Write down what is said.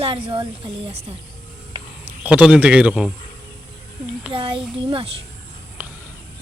আর জল খালি রাস্তার। কতদিন থেকে এরকম? প্রায় 2 মাস।